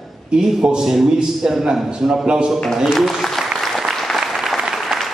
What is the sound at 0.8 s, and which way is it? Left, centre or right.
A man's voice, centre.